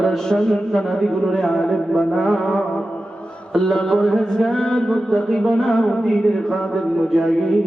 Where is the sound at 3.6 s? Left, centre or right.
Centre.